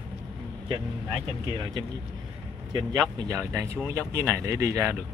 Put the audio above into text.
Trên nãy trên kia là trên dốc, bây giờ đang xuống dốc dưới này để đi ra được.